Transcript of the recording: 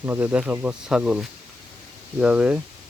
আপনাদের দেখাবো ছাগল কীভাবে।